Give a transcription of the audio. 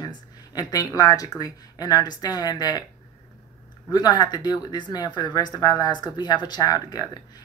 And think logically and understand that we're going to have to deal with this man for the rest of our lives because we have a child together.